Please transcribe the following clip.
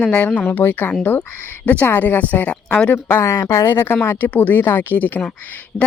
ഉണ്ടായിരുന്നു, നമ്മൾ പോയി കണ്ടു. ഇത് ചാരു കസേര. അവർ പഴയതൊക്കെ മാറ്റി പുതിയതാക്കിയിരിക്കണം. ഇത്.